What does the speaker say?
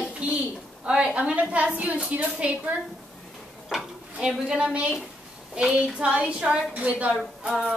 Key. All right, I'm gonna pass you a sheet of paper, and we're gonna make a tally chart with our.